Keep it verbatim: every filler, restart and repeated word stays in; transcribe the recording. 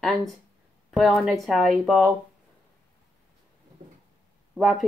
And put it on the table. Wrap